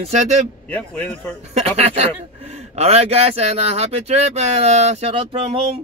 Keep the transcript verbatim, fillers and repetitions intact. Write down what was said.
Incentive. Yep, waiting for company trip. All right, guys, and uh, happy trip and uh, shout out from home.